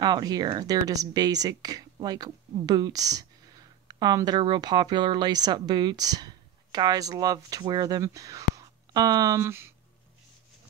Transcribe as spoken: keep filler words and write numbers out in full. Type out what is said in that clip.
Out here. They're just basic like boots um, that are real popular, lace-up boots. Guys love to wear them. Um,